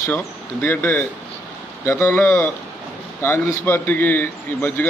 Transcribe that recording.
విషయం. ఎందుకంటే గతంలో కాంగ్రెస్ పార్టీకి ఈ మధ్యగా.